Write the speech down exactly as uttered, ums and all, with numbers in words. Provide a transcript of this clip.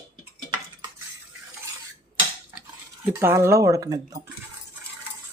ఈ పాలలో ఉడకనిద్దాం.